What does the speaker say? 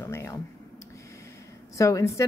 Nail. So instead